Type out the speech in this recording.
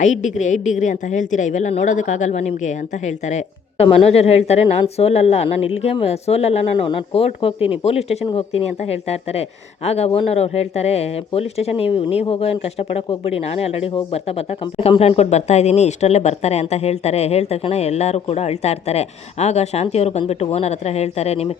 5 degree 5 degree ಅಂತ ಹೇಳ್ತೀರಾ, ಇವೆಲ್ಲ ನೋಡೋದಕ್ಕಾಗಲ್ವಾ ನಿಮಗೆ ಅಂತ ಹೇಳ್ತಾರೆ. ಮನೋಜರ್ ಹೇಳ್ತಾರೆ, ನಾನು ಸೋಲಲ್ಲ, ನಾನು ಇಲ್ಲಿಗೆ ಸೋಲಲ್ಲ, ನಾನು ಕೋರ್ಟ್ಗೆ ಹೋಗ್ತೀನಿ, ಪೊಲೀಸ್ ಸ್ಟೇಷನ್ಗೆ ಹೋಗ್ತೀನಿ ಅಂತ ಹೇಳ್ತಾ ಇರ್ತಾರೆ. ಆಗ ಓನರ್ ಅವ್ರು ಹೇಳ್ತಾರೆ, ಪೊಲೀಸ್ ಸ್ಟೇಷನ್ ನೀವು ಹೋಗೋ ಏನು ಕಷ್ಟಪಡೋಕೆ ಹೋಗ್ಬಿಡಿ, ನಾನೇ ಆಲ್ರೆಡಿ ಹೋಗಿ ಬರ್ತಾ ಬರ್ತಾ ಕಂಪ್ಲೇಂಟ್ ಕೊಟ್ಟು ಬರ್ತಾ ಇದ್ದೀನಿ, ಇಷ್ಟರಲ್ಲೇ ಬರ್ತಾರೆ ಅಂತ ಹೇಳ್ತಾರೆ. ಹೇಳಿದ ತಕ್ಷಣ ಎಲ್ಲರೂ ಕೂಡ ಅಳ್ತಾ ಇರ್ತಾರೆ. ಆಗ ಶಾಂತಿಯವರು ಬಂದುಬಿಟ್ಟು ಓನರ್ ಹತ್ರ ಹೇಳ್ತಾರೆ, ನಿಮಗೆ.